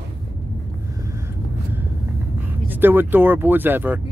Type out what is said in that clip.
Still adorable as ever.